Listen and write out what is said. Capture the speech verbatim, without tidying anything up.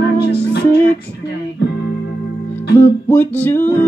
Toxic. Look what you.